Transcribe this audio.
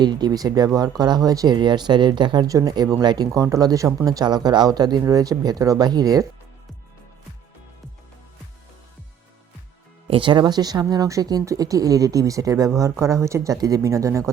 TV set ব্যবহার করা হয়েছে রিয়ার সাইডে দেখার জন্য এবং লাইটিং কন্ট্রোল সম্পূর্ণ চালকের আওতাধীন রয়েছে ভেতর ও বাহিরে। এছাড়া বাসের সামনের অংশে কিন্তু একটি এলইডি টিভি সেটের ব্যবহার করা হয়েছে যাত্রীদের বিনোদনের।